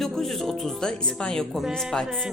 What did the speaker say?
1930'da İspanya Komünist Partisi.